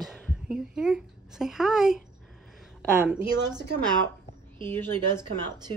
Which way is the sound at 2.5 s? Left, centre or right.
Centre.